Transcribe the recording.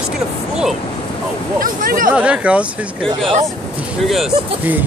It's gonna float. Oh, whoa. No, there it goes. He's Here it goes. Here it goes.